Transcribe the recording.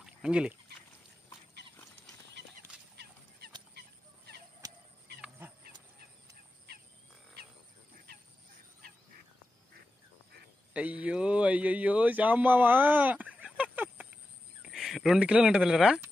అంగిలి. అయ్యో అయ్యయ్యో శ్యామామా, 2 కిలోలు ఉంటుంది లేరా?